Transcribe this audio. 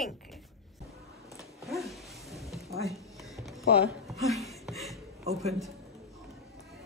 Why? What? Opened.